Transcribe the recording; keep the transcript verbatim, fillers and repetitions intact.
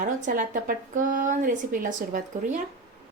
चला तर पटकन रेसिपीला सुरुवात करूया.